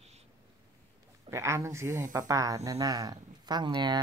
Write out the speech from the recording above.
ไปอ่านหนังสือให้ป้าๆ น้าๆ ฟังแหน่